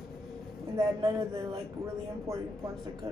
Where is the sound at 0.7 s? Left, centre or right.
Centre.